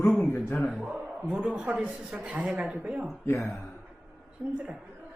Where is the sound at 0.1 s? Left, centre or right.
Centre.